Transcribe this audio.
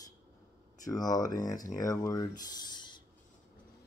Jrue Holiday, Anthony Edwards.